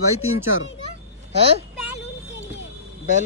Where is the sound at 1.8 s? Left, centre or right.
Left.